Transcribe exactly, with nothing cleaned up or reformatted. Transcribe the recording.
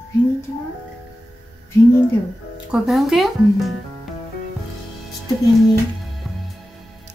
ペンギンじゃない？ペンギンだよ。これペンギン？うん。きっとペンギン。